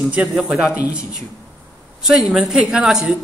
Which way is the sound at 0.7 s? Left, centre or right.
Centre.